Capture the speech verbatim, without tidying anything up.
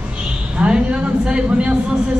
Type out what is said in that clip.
Allez, on y va comme ça, les premières sensations.